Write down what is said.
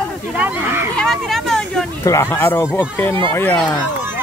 ¿Qué va tirando, don Johnny? Claro, ¿por qué no ya?